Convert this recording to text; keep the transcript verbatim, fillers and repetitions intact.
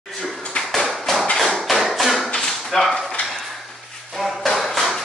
Two. One, two, three, two. Down. One, two.